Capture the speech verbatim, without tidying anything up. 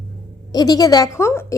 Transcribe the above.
এদিকে দেখো।